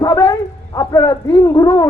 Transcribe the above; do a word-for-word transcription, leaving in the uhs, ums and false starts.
ভাবেই আপনারা দিন গুনুন।